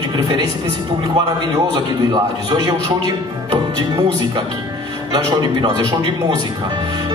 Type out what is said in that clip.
De preferência para esse público maravilhoso aqui do Hilários. Hoje é um show de música aqui. Não é show de hipnose, é show de música.